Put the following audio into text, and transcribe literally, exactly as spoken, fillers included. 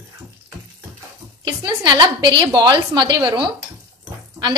கிஸ்மிஸ் நல்லா பெரிய பால்ஸ் மாதிரி வரும். அந்த